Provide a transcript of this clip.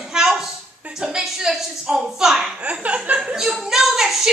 House to make sure that shit's on fire. You know that shit.